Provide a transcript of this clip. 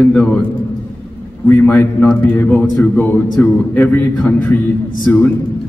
Though we might not be able to go to every country soon.